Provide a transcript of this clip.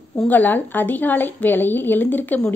உங்களால் அதிகாலை வேளையில் எழுந்திருக்க.